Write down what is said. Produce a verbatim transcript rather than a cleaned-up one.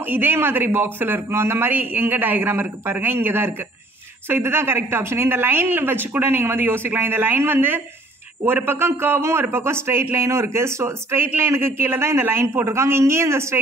இதே மாதிரி பாக்ஸில் இருக்கணும். அந்த மாதிரி எங்கே டயக்ராம் இருக்குது பாருங்கள், இங்கே தான் இருக்குது. ஸோ இதுதான் கரெக்ட் ஆப்ஷன். இந்த லைனில் வச்சு கூட நீங்கள் வந்து யோசிக்கலாம். இந்த லைன் வந்து ஒரு பக்கம் கர்வும் ஒரு பக்கம் ஸ்ட்ரெயிட் லைனும் இருக்குது. ஸோ ஸ்ட்ரெயிட் லைனுக்கு கீழே தான் இந்த லைன் போட்டிருக்காங்க. இங்கேயும் இந்த ஸ்ட்ரெயிட்.